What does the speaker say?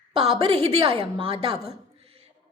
പാപരഹിതയായ മാതാവ്.